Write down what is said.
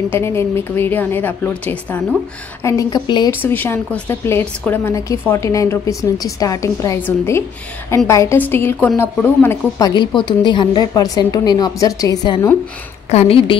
వెంటనే నేను మీకు వీడియో అనేది అప్లోడ్ చేస్తాను. అండ్ ఇంకా ప్లేట్స్ విషయానికి వస్తే ప్లేట్స్ కూడా మనకి 49 రూపీస్ నుంచి స్టార్టింగ్ ప్రైస్ ఉంది. అండ్ బయట స్టీల్ కొన్నప్పుడు మనకు పగిలిపోతుంది 100% నేను అబ్జర్వ్ చేశాను. కానీ.